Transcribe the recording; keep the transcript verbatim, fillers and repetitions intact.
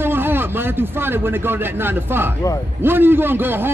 Going hard Monday through Friday when they go to that nine to five. Right. When are you gonna go hard?